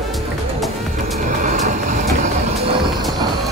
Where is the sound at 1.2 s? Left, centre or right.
Right.